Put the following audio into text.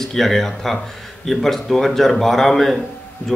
किया गया था। ये वर्ष 2012 में जो।